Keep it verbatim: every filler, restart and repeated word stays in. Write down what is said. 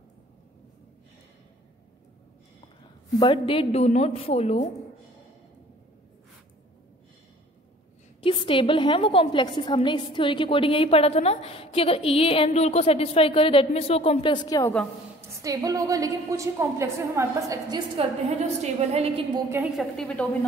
but they do not follow कि stable हैं वो कॉम्प्लेक्सेस। हमने इस थ्योरी के अकॉर्डिंग यही पढ़ा था ना कि अगर ई A N rule को सेटिस्फाई करे that means वो कॉम्प्लेक्स क्या होगा, स्टेबल होगा। लेकिन कुछ ही कॉम्प्लेक्सेस हमारे पास एग्जिस्ट करते हैं जो स्टेबल है, लेकिन वो क्या है, इफेक्टिव एटॉमिक।